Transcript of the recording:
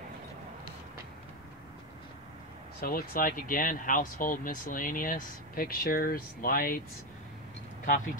So it looks like, again, household miscellaneous, pictures, lights, coffee.